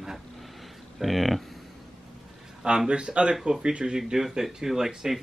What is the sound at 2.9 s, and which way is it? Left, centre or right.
Speech, right.